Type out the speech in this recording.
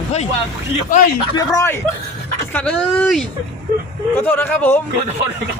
เฮ้ย เฮ้ย เรียบร้อย สัตว์เอ้ย ขอโทษนะครับผม ขอโทษนะครับ